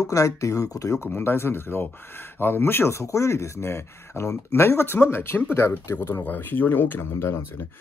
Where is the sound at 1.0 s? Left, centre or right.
Left.